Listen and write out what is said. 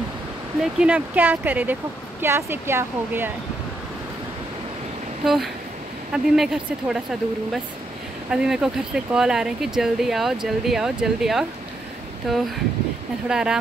लेकिन अब क्या करें, देखो क्या से क्या हो गया है। तो अभी मैं घर से थोड़ा सा दूर हूँ बस। अभी मेरे को घर से कॉल आ रहे हैं कि जल्दी आओ जल्दी आओ जल्दी आओ, तो मैं थोड़ा आराम।